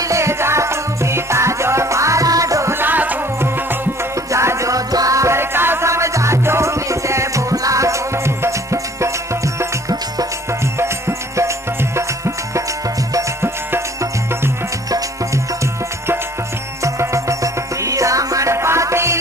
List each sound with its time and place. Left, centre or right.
0.0 s music: right
2.7 s music: right
4.3 s music: right
5.4 s music: right
5.9 s music: right
10.8 s music: right
13.4 s music: right
14.9 s music: right
16.8 s music: right